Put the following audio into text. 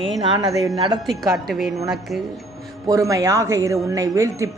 நான் அதை நடத்தி காட்டுவேன் உனக்கு. பொறுமையாக இரு, உன்னை வீழ்த்தி.